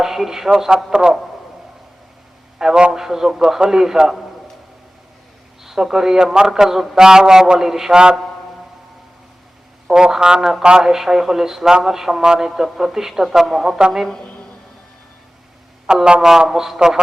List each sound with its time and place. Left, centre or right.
0.0 s speech: centre
2.6 s a man's voice: centre
5.6 s speech: centre
9.9 s speech: centre
15.9 s speech: centre